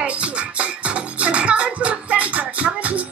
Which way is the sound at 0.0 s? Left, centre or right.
Right.